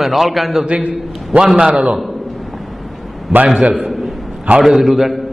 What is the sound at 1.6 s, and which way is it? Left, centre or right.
Speech, centre.